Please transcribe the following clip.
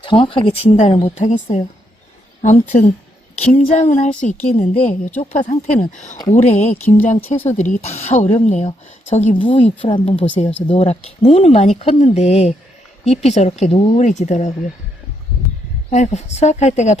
정확하게 진단을 못 하겠어요. 아무튼 김장은 할 수 있겠는데 이 쪽파 상태는 올해 김장 채소들이 다 어렵네요. 저기 무 잎을 한번 보세요. 저 노랗게. 무는 많이 컸는데 잎이 저렇게 노래지더라고요. 아이고, 수확할 때가.